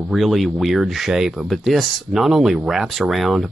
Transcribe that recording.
Really weird shape, but this not only wraps around,